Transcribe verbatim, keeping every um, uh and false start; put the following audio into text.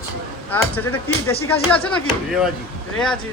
আচ্ছা, যেটা কি দেশি খাসি আছে নাকি? রেওয়াজি। রেয়াজি।